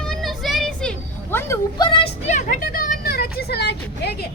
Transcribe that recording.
ಸೇರಿಸಿ ಒಂದು ಉಪರಾಷ್ಟ್ರೀಯ ಘಟಕವನ್ನು ರಚಿಸಲಾಗಿ ಹೇಗೆ?